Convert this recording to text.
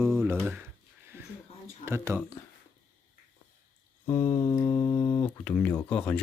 Lawv tab tom, kuv tus me nyuam koj qhov ntsej.